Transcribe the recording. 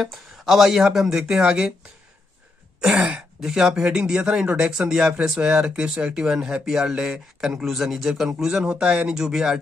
अब आइए यहाँ पे हम देखते हैं आगे। देखिए यहाँ पे हेडिंग दिया था ना, इंट्रोडक्शन दिया है, fresh air, crisp active and happy all day, conclusion. ये जो कंक्लूजन होता है यानी जो भी।